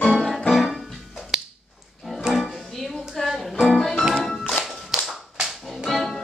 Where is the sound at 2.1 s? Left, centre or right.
Centre.